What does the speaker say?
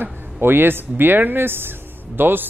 Hoy es viernes 2.